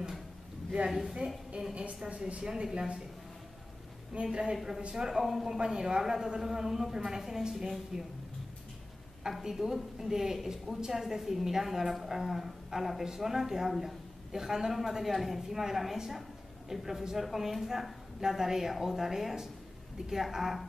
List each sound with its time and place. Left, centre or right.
0.8 s a woman's voice: centre
1.5 s a woman's voice: right
2.4 s speech: right
4.1 s a woman's voice: right
4.9 s a woman's voice: centre
9.4 s a woman's voice: centre
16.1 s a sound: centre
17.2 s a woman's voice: centre